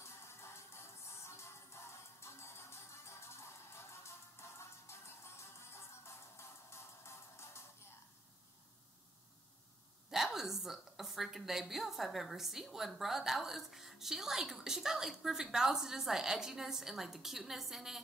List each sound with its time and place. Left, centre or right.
0.0 s music: left
10.1 s a woman's voice: centre